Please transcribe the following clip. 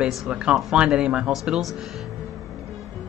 Because I can't find any in my hospitals.